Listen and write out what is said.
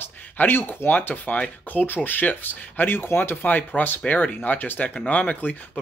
How do you quantify cultural shifts? How do you quantify prosperity, not just economically, but